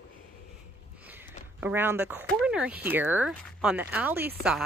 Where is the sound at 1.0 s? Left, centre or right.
Centre.